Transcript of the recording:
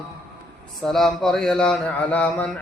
സലാം പറയലാണ്. അലാമൻ.